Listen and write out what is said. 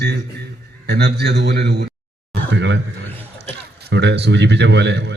Energy അതുപോലെ ഒരു സുഹൃത്തുക്കളെ, ഇവിടെ സൂചിപ്പിച്ച പോലെ.